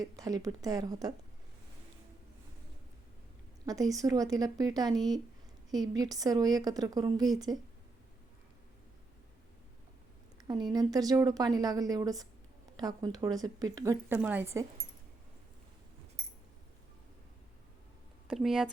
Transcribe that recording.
थालीपीठ तयार होतात. आता ही सुरुवातीला पीठ आणि ही बीट सर्व एकत्र करून घ्यायचे आणि नंतर जेवढं पाणी लागेल तेवढंच टाकून थोडंसं पीठ घट्ट मळायचे. तर मी याच.